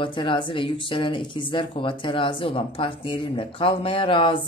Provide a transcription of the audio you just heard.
Terazi ve yükseleni ikizler kova terazi olan partnerimle kalmaya razı.